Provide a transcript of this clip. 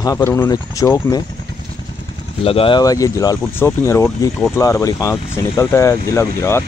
यहाँ पर उन्होंने चौक में लगाया हुआ है। ये जलालपुर सोपियाँ रोड जी कोटला अरबली खान से निकलता है, ज़िला गुजरात।